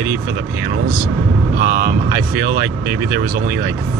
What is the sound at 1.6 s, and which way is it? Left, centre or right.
Speech, right.